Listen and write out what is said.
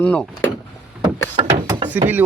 Civil.